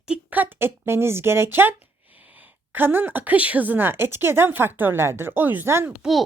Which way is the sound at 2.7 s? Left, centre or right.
Right.